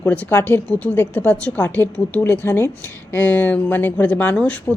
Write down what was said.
করেছে। কাঠের পুতুল দেখতে পাচ্ছ, কাঠের পুতুল এখানে মানে ঘুরেছে মানুষ।